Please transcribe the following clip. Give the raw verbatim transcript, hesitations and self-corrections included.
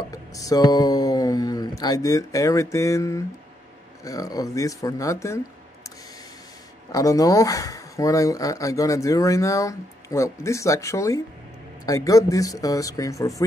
So um, I did everything uh, of this for nothing. I don't know what I, I, I gonna do right now. Well, this is actually, I got this uh, screen for free.